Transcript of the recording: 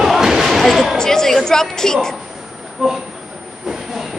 啊，一个接着一个 drop kick。